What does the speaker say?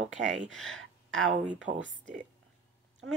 Okay, I'll repost it. I mean,